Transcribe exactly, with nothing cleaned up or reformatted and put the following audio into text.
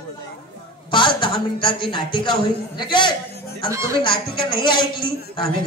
पाच दहा मिनिटांची नाटिका होईल. लगेच. आणि तुम्ही नाटिका नाही ऐकली तर आम्ही.